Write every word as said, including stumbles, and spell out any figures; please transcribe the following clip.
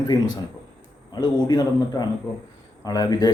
Famous ആണ് ഇപ്പോൾ. ആൾ ഓടി നടന്നിട്ടാണ് ഇപ്പോൾ ആളെ വിദേശ.